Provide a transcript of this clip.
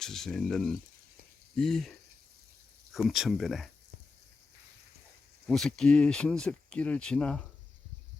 있는 이 금천변에 구석기 신석기를 지나.